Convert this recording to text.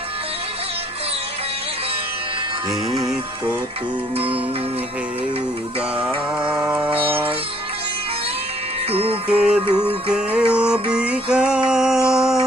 নিত্য তুমি হে উদার, সুখে দুঃখে অবিকার।